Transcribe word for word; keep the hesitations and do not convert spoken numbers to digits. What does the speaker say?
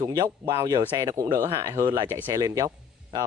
Xuống dốc bao giờ xe nó cũng đỡ hại hơn là chạy xe lên dốc.